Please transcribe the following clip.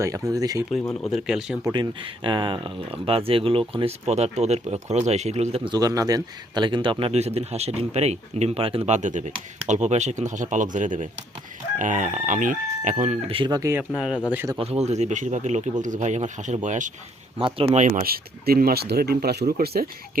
আপনি যদি সেই পরিমাণ ওদের ক্যালসিয়াম, প্রোটিন বা যেগুলো খনিজ পদার্থ ওদের খরচ হয় সেগুলো যদি আপনি যোগান না দেন, তাহলে কিন্তু আপনার 2-4 দিন হাঁসে ডিম পেরেই ডিম পাড়া কিন্তু বাদ দিয়ে দেবে। অল্প বয়সে কিন্তু হাঁসের পালক ঝেড়ে দেবে। আমি এখন বেশিরভাগই আপনার যাদের সাথে কথা বলতেছি, বেশিরভাগই লোকই বলতেছে, ভাই আমার হাঁসের বয়স মাত্র 9 মাস, 3 মাস ধরে ডিম পাড়া শুরু করছে।